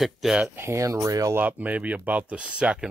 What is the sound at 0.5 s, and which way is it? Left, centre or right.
Speech, right.